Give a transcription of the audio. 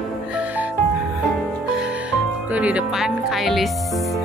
Itu di depan Kailis.